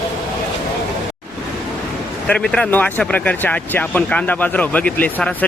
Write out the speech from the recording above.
तर मित्रांनो, अशा प्रकारचे आजचे आपण कांदा बाजारावर बघितले सरासरी.